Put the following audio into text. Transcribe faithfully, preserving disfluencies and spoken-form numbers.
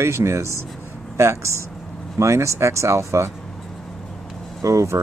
Equation is x minus x alpha over.